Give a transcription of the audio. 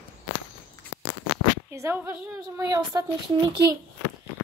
I zauważyłem, że moje ostatnie filmiki